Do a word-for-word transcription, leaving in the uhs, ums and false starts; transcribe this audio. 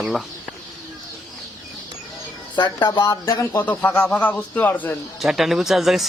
চারটা বাদ দেখেন কত ফাঁকা ফাঁকা, বুঝতে পারছেন? চারটা নিবো চার জায়গায়।